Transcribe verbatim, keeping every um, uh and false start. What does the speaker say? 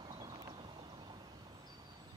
(no speech)